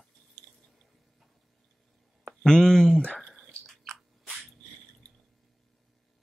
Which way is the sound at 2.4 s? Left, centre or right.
Centre.